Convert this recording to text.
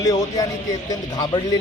होते आणि ते अत्यंत घाबरलेले.